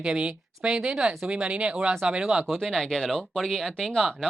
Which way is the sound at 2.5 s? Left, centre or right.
Centre.